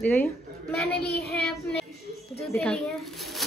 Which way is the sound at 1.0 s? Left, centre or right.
Left.